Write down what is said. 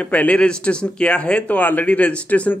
पहले रजिस्ट्रेशन किया है तो ऑलरेडी रजिस्ट्रेशन।